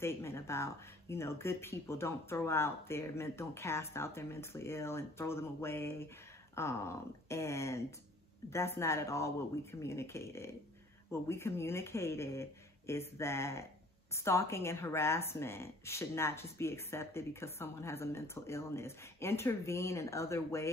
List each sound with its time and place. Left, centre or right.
0.0 s a woman's voice: centre